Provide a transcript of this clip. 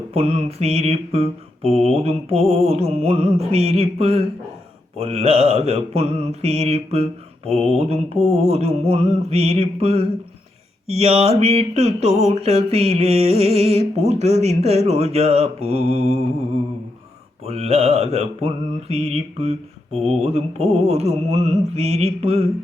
புன் சிரிப்பு போதும் போதும் உன் சிரிப்பு, பொல்லாத புன் சிரிப்பு போதும் போதும் உன் சிரிப்பு. யார் வீட்டு தோட்டத்திலே பூத்ததிந்த ரோஜா பூ, பொல்லாத புன் சிரிப்பு போதும் போதும் உன் சிரிப்பு.